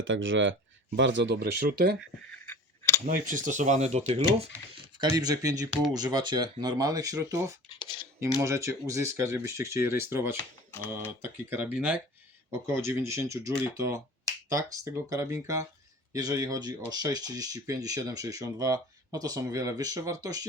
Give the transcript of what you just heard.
Także bardzo dobre śruty. No i przystosowane do tych luf. W kalibrze 5,5 używacie normalnych śrutów i możecie uzyskać, jakbyście chcieli rejestrować taki karabinek, około 90 Jouli to tak z tego karabinka. Jeżeli chodzi o 6,35 i 7,62, no to są o wiele wyższe wartości.